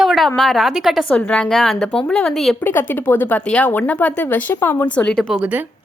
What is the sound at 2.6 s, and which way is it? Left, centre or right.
Speech, left.